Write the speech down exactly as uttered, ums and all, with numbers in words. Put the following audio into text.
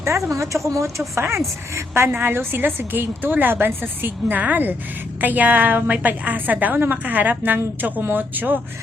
Sa mga Choco Mucho fans. Panalo sila sa Game two laban sa Cignal. Kaya may pag-asa daw na makaharap ng Choco Mucho.